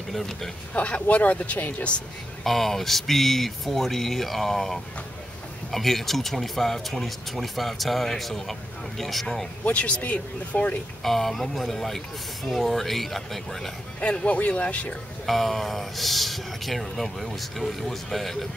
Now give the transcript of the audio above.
And everything. What are the changes? Speed 40. I'm hitting 225, 20, 25 times, so I'm getting strong. What's your speed in the 40? I'm running like 4.8, I think, right now. And what were you last year? I can't remember. It was bad.